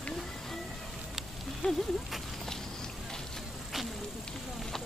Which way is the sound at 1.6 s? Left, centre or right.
Left.